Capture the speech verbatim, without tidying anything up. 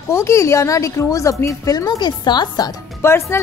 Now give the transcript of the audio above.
को कि इलियाना डिक्रूज अपनी फिल्मों के साथ साथ पर्सनल।